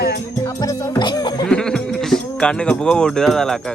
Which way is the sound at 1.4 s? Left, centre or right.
Centre.